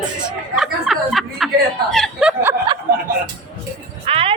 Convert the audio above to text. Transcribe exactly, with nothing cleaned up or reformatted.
আরে।